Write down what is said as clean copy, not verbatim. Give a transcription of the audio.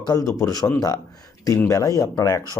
সকাল, দুপুর, সন্ধ্যা তিন বেলাই আপনারা 100।